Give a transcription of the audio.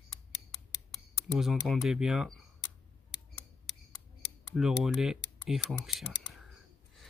Vous entendez bien, le relais il fonctionne.